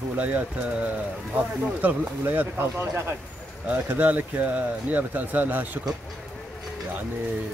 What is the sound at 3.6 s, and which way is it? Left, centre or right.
Speech, right.